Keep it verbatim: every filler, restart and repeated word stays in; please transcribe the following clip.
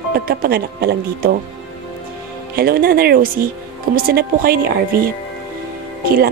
Pagkapanganak pa lang dito. Hello, Nana Rosie, kumusta na po kayo ni R V? Kailangan